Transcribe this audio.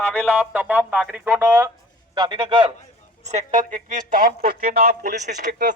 આવેલા તમામ નાગરિકોને Gandhinagar sector 21 town પોસ્ટેના police inspector.